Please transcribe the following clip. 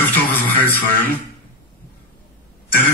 ערב טוב אזרחי ישראל. ערב.